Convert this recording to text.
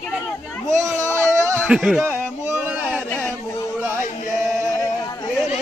मोला रे मोला रे मोला।